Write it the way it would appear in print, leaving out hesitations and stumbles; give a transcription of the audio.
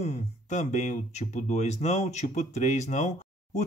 1, também o tipo 2 não, o tipo 3 não, o